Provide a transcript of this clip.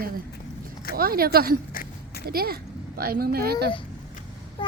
โอ๊ย เดี๋ยวก่อน เดี๋ยว ปล่อยมือแม่ไว้ก่อน